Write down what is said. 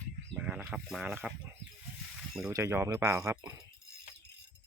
มาแล้วครับมาแล้วครับ ไม่รู้จะยอมหรือเปล่าครับ